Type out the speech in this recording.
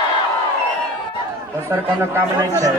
दोसर कोनो काम नहीं है।